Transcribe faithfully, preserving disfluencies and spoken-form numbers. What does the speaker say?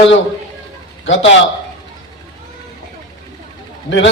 రోజు గత నిర.